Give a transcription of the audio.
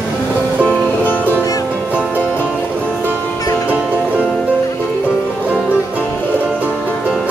(no speech)